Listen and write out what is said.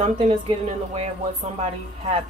Something is getting in the way of what somebody had